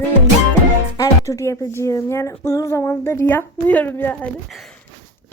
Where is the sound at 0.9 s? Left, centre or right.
Left.